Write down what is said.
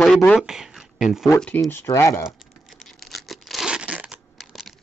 Playbook and 14 Strata.